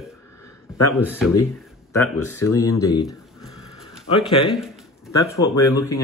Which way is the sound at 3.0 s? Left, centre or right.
Centre.